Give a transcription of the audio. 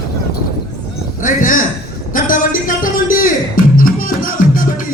Right. கட்ட வண்டி கட்ட வண்டி. காப்பாத்தா வந்த வண்டி.